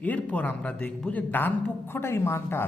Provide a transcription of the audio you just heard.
এরপর আমরা দেখব যে ডান পক্ষটা এই মানটা।